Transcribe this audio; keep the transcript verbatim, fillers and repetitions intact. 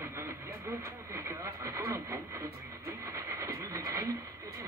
De Iago Fonseca à Colombo, au Brésil, et nous écrit.